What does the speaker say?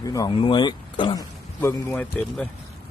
พี่น้องหน่วยกำลังเบิ่งหน่วยเต็มเลย